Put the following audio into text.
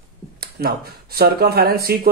Now circumference C.